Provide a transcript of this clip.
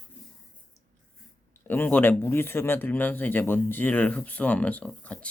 음골에 물이 스며들면서 이제 먼지를 흡수하면서 같이.